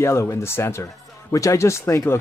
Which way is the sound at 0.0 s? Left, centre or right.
Left.